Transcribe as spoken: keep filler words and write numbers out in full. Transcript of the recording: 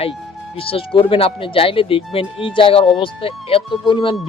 বিশ্বাস করবেন, আপনি যাইলে দেখবেন এই জায়গার অবস্থা এত পরিমাণ।